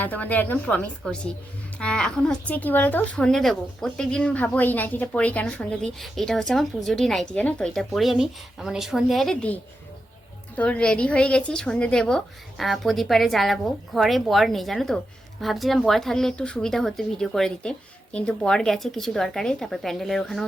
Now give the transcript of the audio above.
তোমাদের একদম প্রমিস করছি। এখন হচ্ছে কি বলতো, সন্ধে দেবো। প্রত্যেকদিন ভাবো এই নাইটিটা পরেই কেন সন্ধে দিই, এটা হচ্ছে আমার পুজোরই নাইটি জানো তো, এটা পরেই আমি মানে সন্ধে দিই। তো রেডি হয়ে গেছি, সন্ধে দেবো, প্রদীপারে জ্বালাবো। ঘরে বর নেই জানো তো, ভাবছিলাম বর থাকলে একটু সুবিধা হতো ভিডিও করে দিতে, কিন্তু বর গেছে কিছু দরকারে, তারপর প্যান্ডেলের ওখানেও।